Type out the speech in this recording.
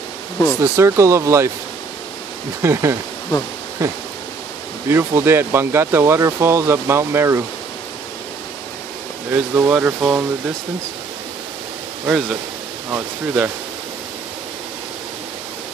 It's the circle of life. A beautiful day at Bangata Waterfalls up Mount Meru. There's the waterfall in the distance. Where is it? Oh, it's through there.